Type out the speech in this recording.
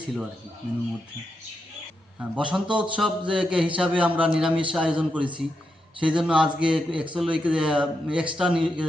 ছিল আর কি মেনুর মধ্যে। হ্যাঁ, বসন্ত উৎসব যে হিসাবে আমরা নিরামিষ আয়োজন করেছি, সেই জন্য আজকে এক্সট্রা।